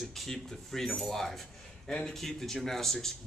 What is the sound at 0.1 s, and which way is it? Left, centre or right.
A man's voice, centre.